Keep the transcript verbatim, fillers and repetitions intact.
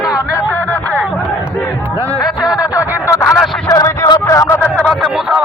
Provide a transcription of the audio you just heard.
নেচে নেচে নেচে নেচে কিন্তু ধানের শীষের মিছিল হচ্ছে। আমরা দেখতে পাচ্ছি মুসা।